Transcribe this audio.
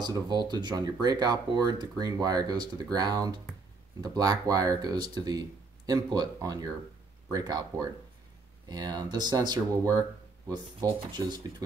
Positive voltage on your breakout board, the green wire goes to the ground, and the black wire goes to the input on your breakout board. And this sensor will work with voltages between